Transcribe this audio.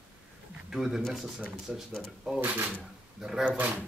Do the necessary such that all the rare value.